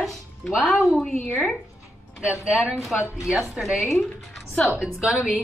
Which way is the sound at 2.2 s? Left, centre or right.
Centre.